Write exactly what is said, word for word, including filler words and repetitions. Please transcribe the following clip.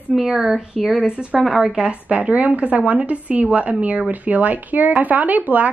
Mirror here, this is from our guest bedroom because I wanted to see what a mirror would feel like here. I found a black